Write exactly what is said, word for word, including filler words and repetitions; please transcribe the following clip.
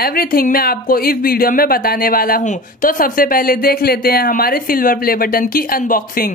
Everything मैं आपको इस वीडियो में बताने वाला हूं। तो सबसे पहले देख लेते हैं हमारे silver play button की अनबॉक्सिंग।